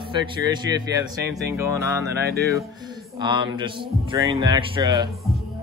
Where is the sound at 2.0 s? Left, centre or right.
Right.